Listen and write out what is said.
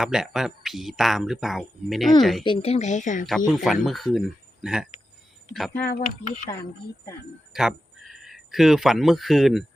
แหละว่าผีตามหรือเปล่าผมไม่แน่ใจ เป็นจังไดค่ะ ครับเพิ่งฝันเมื่อคืนนะฮะ ครับ ข่าวว่าผีตามผีตาม ครับ คือฝันเมื่อคืน